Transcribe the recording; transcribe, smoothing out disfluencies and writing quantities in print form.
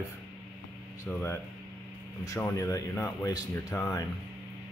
So that I'm showing you that you're not wasting your time.